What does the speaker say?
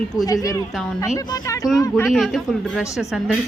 పూజలు జరుగుతూ ఉన్నాయి. ఫుల్ గుడి అయితే ఫుల్ రష్, సందడి.